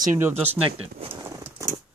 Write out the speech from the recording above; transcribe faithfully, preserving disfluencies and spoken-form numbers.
Seem to have just nicked it.